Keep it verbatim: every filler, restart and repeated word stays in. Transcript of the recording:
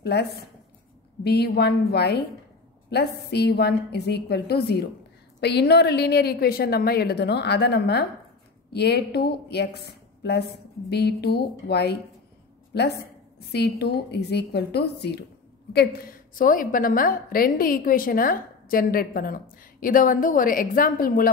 Plus b one y plus c one is equal to zero. இப்போ இன்னொரு linear equation நம்ம எழுதணும். அதை நம்ம a two x plus b two y plus c two is equal to zero. Okay, so இப்போ நம்ம ரெண்டு ஈக்குவேஷனை ஜென்ரேட் பண்ணணும். இதை வந்து ஒரு எக்ஸாம்பிள் மூலம்.